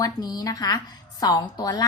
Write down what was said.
วดนี้นะคะ 2 ตัวล่าง